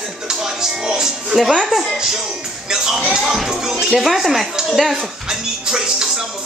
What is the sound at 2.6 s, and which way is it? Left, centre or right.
Speech, centre.